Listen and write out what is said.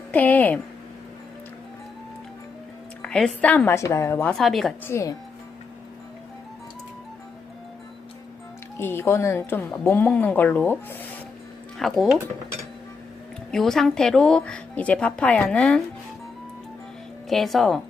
끝에 알싸한 맛이 나요. 와사비 같이. 이거는 좀 못 먹는 걸로 하고, 요 상태로 이제 파파야는 이렇게 해서.